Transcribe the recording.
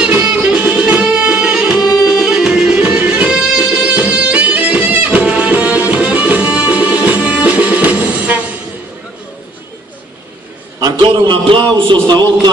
Ancora un applauso, stavolta.